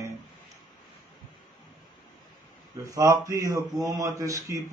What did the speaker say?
वफाकी हुकूमत इसकी।